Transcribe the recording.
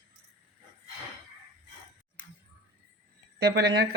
ഇതേപോലെ ഇങ്ങനെ.